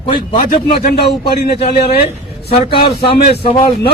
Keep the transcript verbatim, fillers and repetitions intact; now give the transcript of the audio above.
કોઈક ભાજપના ઝંડા ઉપાડીને ચાલ્યા રહે, સરકાર સામે સવાલ ન.